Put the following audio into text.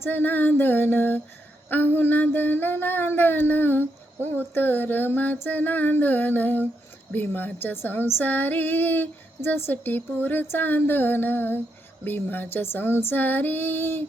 नांदन, अहो नांदन नांदन उतर माच नांदन. भीमाच्या संसारी जसं टिपूर चांदन, भीमाच्या संसारी.